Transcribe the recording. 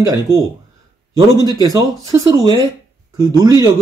게 아니고 여러분들께서 스스로의 그 논리력을.